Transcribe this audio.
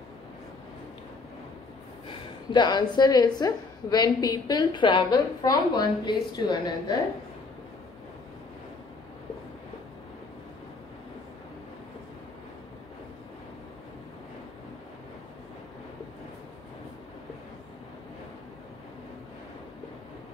The answer is when people travel from one place to another,